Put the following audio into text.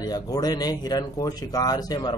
लिया। घोड़े ने हिरन को शिकार से।